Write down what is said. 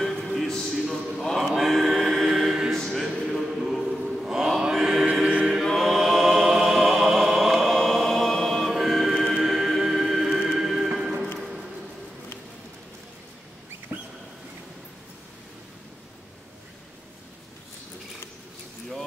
И Синот. Амин. И Светиот Дух. Амин.